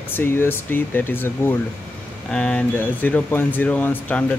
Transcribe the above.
XAUUSD, that is a gold, and 0.01 standard.